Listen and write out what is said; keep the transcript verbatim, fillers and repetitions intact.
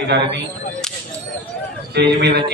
గారిని స్టేజ్ మీదకి.